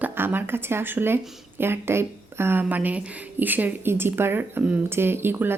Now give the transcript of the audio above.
তো আমার কাছে আসলে এয়ার টাইপ মানে ইসের জিপার যে ইগুলা।